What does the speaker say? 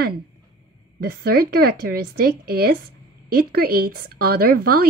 The third characteristic is it creates other values.